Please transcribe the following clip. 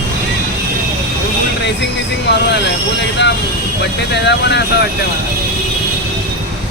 फुल dressing बिसिंग मारून आलाय फुल एकदम. बड्डे त्याचा पण आहे असं वाटतंय मला.